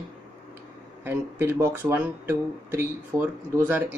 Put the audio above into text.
And pill box 1, 2, 3, 4, those are